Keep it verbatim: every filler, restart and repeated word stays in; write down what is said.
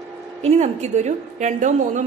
ഇനി നമുക്കിതൊരു രണ്ടോ മൂന്നോ